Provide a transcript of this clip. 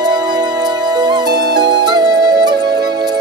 (no speech)